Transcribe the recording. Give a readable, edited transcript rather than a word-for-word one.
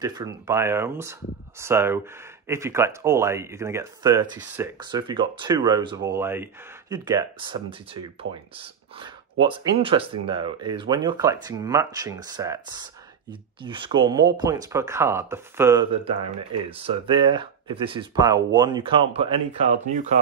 Different biomes. So if you collect all 8, you're going to get 36. So if you got 2 rows of all 8, you'd get 72 points. What's interesting though is when you're collecting matching sets, you score more points per card the further down it is. So there, if this is pile 1, you can't put any cards, new cards.